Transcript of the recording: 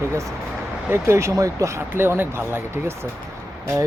ঠিক আছে। একটু এই সময় একটু হাঁটলে অনেক ভালো লাগে, ঠিক আছে।